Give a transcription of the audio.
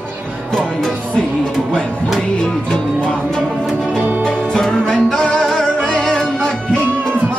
For you see, we're 3 to 1. Surrender in the king's.